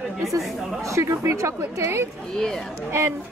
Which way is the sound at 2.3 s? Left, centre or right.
Centre.